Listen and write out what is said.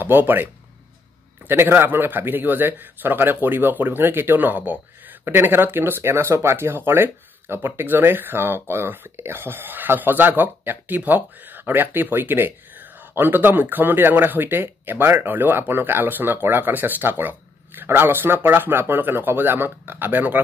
হ'বও পাৰে। তেনে ক্ষেত্ৰত আপোনালোকে ভাবি থাকিব যে চৰকাৰে কৰিব কৰিব, কিন্তু কেতিয়াও নহ'ব। তেনে ক্ষেত্ৰত কিন্তু NRCৰ প্ৰাৰ্থীসকলে প্ৰত্যেকজনে সজাগ হওক, এক্টিভ হওক আৰু এক্টিভ হৈ কিনে অন্ততঃ মুখ্যমন্ত্ৰী ডাঙৰীয়াৰ সৈতে এবাৰ হ'লেও আপোনালোকে আলোচনা কৰাৰ কাৰণে চেষ্টা কৰক। আৰু আলোচনা কৰাৰ সময়ত আপোনালোকে নক'ব যে আমাক আবেদন কৰা।